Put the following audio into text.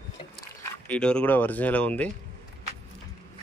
ఈ డోర్ కూడా ఒరిజినల్గా ఉంది.